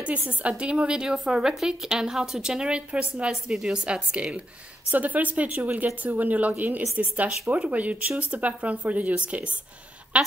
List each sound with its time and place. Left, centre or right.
0.3 s a woman's voice: right